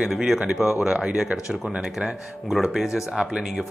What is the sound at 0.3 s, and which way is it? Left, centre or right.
Speech, centre.